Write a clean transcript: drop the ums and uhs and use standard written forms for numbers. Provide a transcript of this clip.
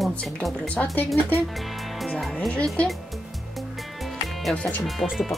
Koncem dobro zategnete, zavežete. Evo sad ćemo postupak.